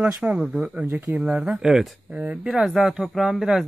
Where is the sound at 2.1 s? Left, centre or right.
Right.